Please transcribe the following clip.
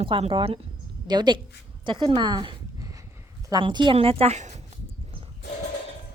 ความร้อน เดี๋ยวเด็กจะขึ้นมา หลังเที่ยงนะจ๊ะ